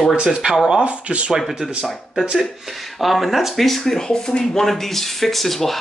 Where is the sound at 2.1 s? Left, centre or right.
Centre.